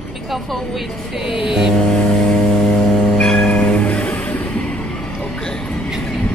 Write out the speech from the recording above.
Be careful with the. Okay.